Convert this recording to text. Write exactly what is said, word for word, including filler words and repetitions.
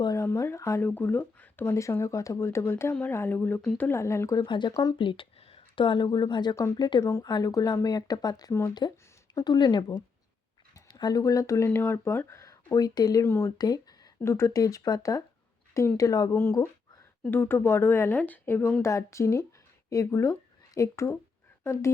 পর আমার আলুগুলো, তোমাদের সঙ্গে কথা বলতে বলতে আমার আলুগুলো কিন্তু লাল লাল করে ভাজা কমপ্লিট। তো আলুগুলো ভাজা কমপ্লিট এবং আলুগুলো আমি একটা পাত্রের মধ্যে তুলে নেব। আলুগুলো তুলে নেওয়ার পর ওই তেলের মধ্যে দুটো তেজপাতা, তিনটে লবঙ্গ, দুটো বড় এলাচ এবং দারচিনি এগুলো একটু দিয়ে।